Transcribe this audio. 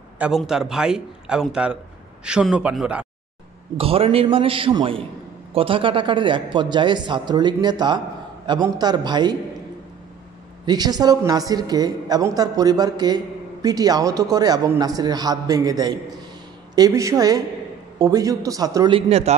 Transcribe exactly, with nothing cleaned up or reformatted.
এবং তার ভাই এবং তার সৈন্যপান্যরা। ঘর নির্মাণের সময় কথা কাটাকাটির এক পর্যায়ে ছাত্রলীগ নেতা এবং তার ভাই রিকশাচালক নাসিরকে এবং তার পরিবারকে পিটিয়ে আহত করে এবং নাসিরের হাত ভেঙে দেয়। এ বিষয়ে অভিযুক্ত ছাত্রলীগ নেতা।